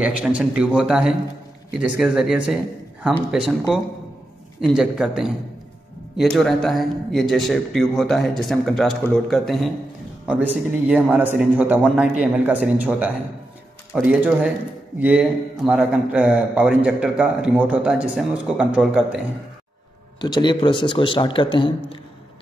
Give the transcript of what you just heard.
Extension tube होता है कि जिसके ज़रिए से हम पेशेंट को इंजेक्ट करते हैं। ये जो रहता है ये जे शेप ट्यूब होता है जिससे हम कंट्रास्ट को लोड करते हैं। और बेसिकली ये हमारा सिरिंज होता है, 190 ml का सिरिंज होता है। और ये जो है ये हमारा पावर इंजेक्टर का रिमोट होता है जिससे हम उसको कंट्रोल करते हैं। तो चलिए प्रोसेस को स्टार्ट करते हैं।